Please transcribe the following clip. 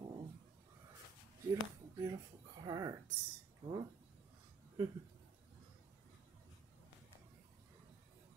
Beautiful, beautiful cards. Huh?